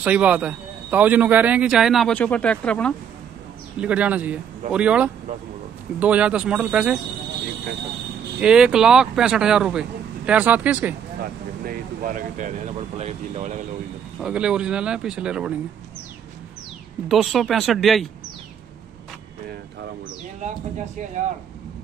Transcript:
सही बात है। ताऊ जी कह रहे हैं कि चाहे ना बचो पर ट्रैक्टर अपना निकल जाना चाहिए। और ये वाला 2010 मॉडल, पैसे 1,65,000 रुपये। टायर साथ के इसके? नहीं, दोबारा के टायर हैं, रबड़ पड़ा के वाले अगले ओरिजिनल। अगले ओरिजिनल है, पिछले रबड़ेंगे। 265 DI। 18 model. 3,85,000।